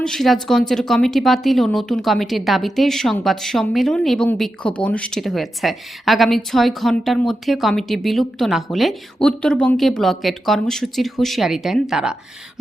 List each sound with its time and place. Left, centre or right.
0.0 s speech: centre